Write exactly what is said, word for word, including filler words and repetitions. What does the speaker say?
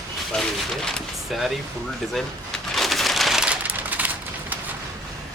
பாருங்க, saree full design.